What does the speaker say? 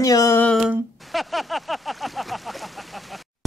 안녕.